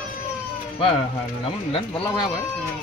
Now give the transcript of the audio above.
Lemon length बल्ला हुआ भाई।